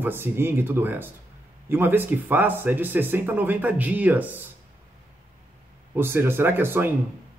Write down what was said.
Seringa e tudo o resto. E uma vez que faça, é de 60 a 90 dias. Ou seja, será que é só em